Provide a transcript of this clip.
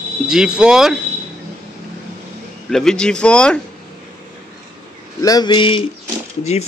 G for Lavi, G for Lavi, G.